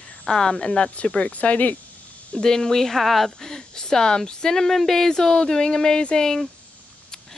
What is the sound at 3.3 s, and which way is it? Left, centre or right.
Speech, centre.